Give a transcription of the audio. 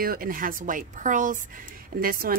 And it has white pearls. And this one